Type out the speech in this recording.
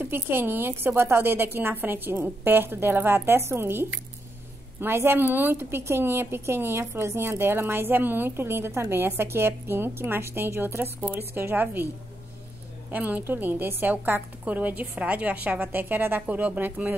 Pequenininha, que se eu botar o dedo aqui na frente, perto dela, vai até sumir. Mas é muito pequenininha, pequenininha a florzinha dela, mas é muito linda também. Essa aqui é pink, mas tem de outras cores que eu já vi. É muito linda. Esse é o cacto coroa de frade. Eu achava até que era da coroa branca, mas